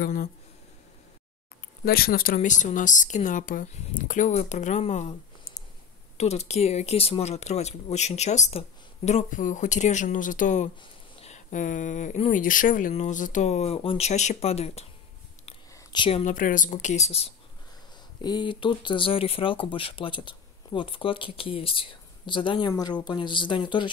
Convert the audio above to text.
Говно. Дальше на втором месте у нас Skinupы. Клевая программа. Тут кейсы можно открывать очень часто. Дроп хоть и реже, но зато ну и дешевле, но зато он чаще падает, чем, например, с GoCases. И тут за рефералку больше платят. Вот, вкладки какие есть. Задания можно выполнять. За задания тоже.